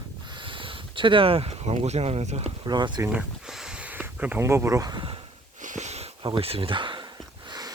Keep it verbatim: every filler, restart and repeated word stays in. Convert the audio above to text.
최대한 마음고생하면서 올라갈 수 있는 그런 방법으로 하고 있습니다.